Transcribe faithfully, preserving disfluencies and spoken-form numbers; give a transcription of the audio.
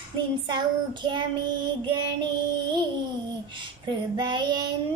നിൻ സൗഖ്യമേകണേ കൃപയൻ.